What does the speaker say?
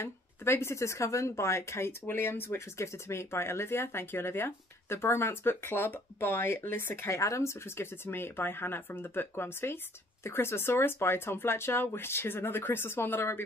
The Babysitter's Coven by Kate Williams, which was gifted to me by Olivia. Thank you, Olivia. The Bromance Book Club by Lyssa K. Adams, which was gifted to me by Hannah from the Bookworm's Feast. The Christmasaurus by Tom Fletcher, which is another Christmas one that I won't be